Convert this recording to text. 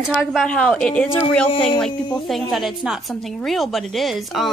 Talk about how it is a real thing. Like, people think that it's not something real, but it is.